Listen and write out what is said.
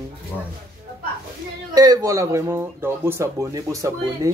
Voilà. Et voilà vraiment, donc bo s'abonner, bo s'abonner.